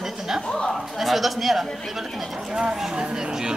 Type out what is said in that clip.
Ne? Nes juodos nėra. Dabar ne.